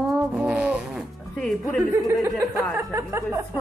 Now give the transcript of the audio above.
Nuovo, sì, pure mi scorreggia in faccia in questo.